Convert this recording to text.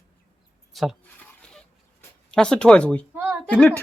चल, असं ठेवायचं होई. हा, ते नीट.